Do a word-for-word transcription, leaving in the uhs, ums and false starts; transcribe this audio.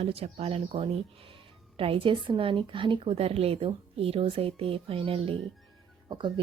చెప్పాలనుకొని try చేస్తున్నాను, కానీ కుదరలేదు. ఈరోజైతే ఫైనల్లీ ఒక.